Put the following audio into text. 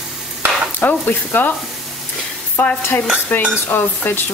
Oh, we forgot. 5 tablespoons of vegetable